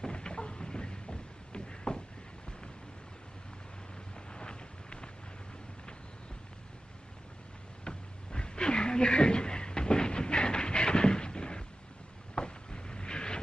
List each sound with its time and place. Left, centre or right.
0.0 s vehicle: left
4.3 s vehicle: left
7.8 s a sound: left
12.4 s vehicle: left